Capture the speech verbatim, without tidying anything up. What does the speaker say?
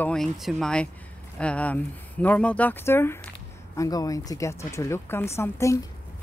Going to my um, normal doctor. I'm going to get her to look on something.